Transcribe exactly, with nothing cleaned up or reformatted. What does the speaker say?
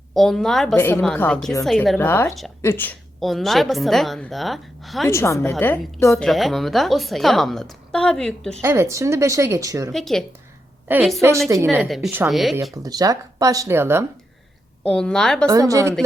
Onlar Ve elimi basamağındaki kaldırıyorum tekrar. sayılarıma bakacağım. üç Onlar şeklinde basamağında hangisi üç hamlede daha büyük ise dört rakamımı da o sayı tamamladım. daha büyüktür. Evet, şimdi beşe geçiyorum. Peki bir Evet, beş de sonrakinde ne yine üç hamlede demiştik? yapılacak. Başlayalım. Onlar basamağındaki Öncelikle